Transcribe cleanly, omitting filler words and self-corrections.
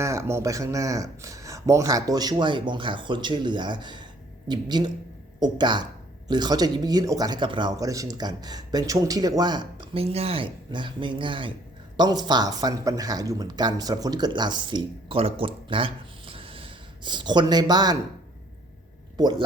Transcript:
มองไปข้างหน้า มองหาตัวช่วย มองหาคนช่วยเหลือ หยิบยื่นโอกาส หรือเขาจะหยิบยื่นโอกาสให้กับเราก็ได้เช่นกัน เป็นช่วงที่เรียกว่าไม่ง่ายนะไม่ง่าย ต้องฝ่าฟันปัญหาอยู่เหมือนกันสำหรับคนที่เกิดราศีกรกฎนะ คนในบ้าน ปวด